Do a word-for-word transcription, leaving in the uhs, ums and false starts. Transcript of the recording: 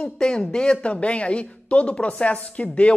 Entender também aí todo o processo que deu.